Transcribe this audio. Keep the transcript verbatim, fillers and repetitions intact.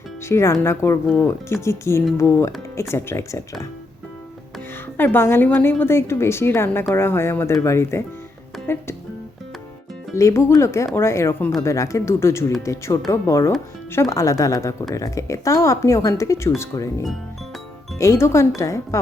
সেই রান্না করব, কি কি কিনবো, এক্সেট্রা এক্সেট্রা। আর বাঙালি মানেই বোধহয় একটু বেশি রান্না করা হয় আমাদের বাড়িতে। বাট লেবুগুলোকে ওরা এরকমভাবে রাখে দুটো ঝুড়িতে, ছোট বড় সব আলাদা আলাদা করে রাখে, তাও আপনি ওখান থেকে চুজ করে নিন। এই দোকানটায়।